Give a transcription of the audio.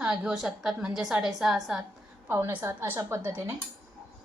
घेऊ शकतात, म्हणजे 6.5, 7, 6.75 अशा पद्धतीने.